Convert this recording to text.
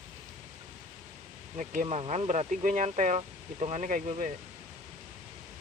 Nek gue mangan berarti gue nyantel. Hitungannya kayak gue be.